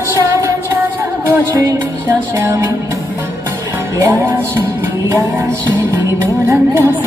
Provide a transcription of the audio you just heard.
夏天悄悄过去，小小秘密，呀，心底呀，心底不能告诉。